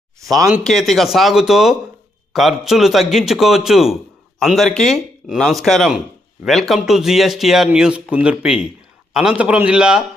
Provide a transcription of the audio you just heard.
సాంకేతిక సాగుతో ఖర్చులు తగ్గించుకోవచ్చు. అందరికీ నమస్కారం. Welcome to GSTR news Kundurpi. Anantapuram జిల్లా.